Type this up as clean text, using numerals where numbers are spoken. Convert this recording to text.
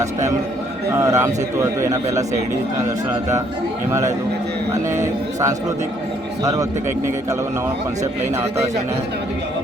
Last time Ram સેતુ હતું, એના પહેલાં શેરડીના દર્શન હતા, હિમાલય હતું અને સાંસ્કૃતિક હર વખતે કંઈક ને કંઈક આ લોકો નવા કોન્સેપ્ટ લઈને આવતા હોય છે અને.